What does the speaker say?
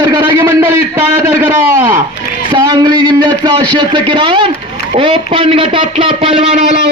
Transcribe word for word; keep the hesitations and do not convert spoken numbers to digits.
करा की मंडळी, टाळ्या तर करा. सांगली जिल्ह्याचा शेतकिरण ओपन गटातला पैलवान आला.